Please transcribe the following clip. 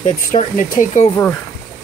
that's starting to take over.